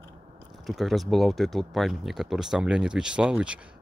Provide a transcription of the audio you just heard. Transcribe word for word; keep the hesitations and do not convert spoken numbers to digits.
Тут как раз была вот этот вот памятник, который сам Леонид Вячеславович.